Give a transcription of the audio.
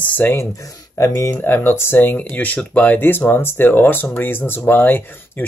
Insane. I mean, I'm not saying you should buy these ones. There are some reasons why you